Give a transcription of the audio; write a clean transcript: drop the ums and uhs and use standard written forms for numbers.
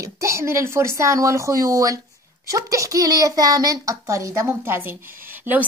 بتحمل الفرسان والخيول؟ شو بتحكي لي يا ثامن؟ الطريدة. ممتازين. لو.